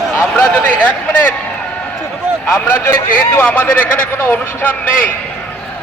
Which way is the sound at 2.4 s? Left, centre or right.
Left.